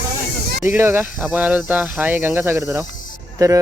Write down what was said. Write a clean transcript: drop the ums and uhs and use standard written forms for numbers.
इकडे बघा, आपण आलो आता, हा आहे गंगासागर तलाव. तर.